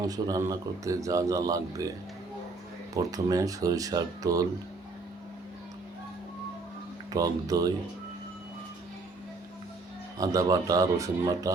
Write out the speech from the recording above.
মাংস রান্না করতে যা যা লাগবে: প্রথমে সরিষার তেল, টক দই, আদা বাটা, রসুন বাটা।